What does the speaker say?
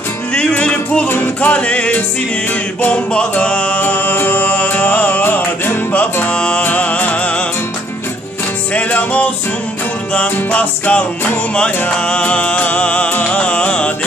Liverpool'un kalesini bombala Demba Ba. Selam olsun buradan Pascal Nouma'ya.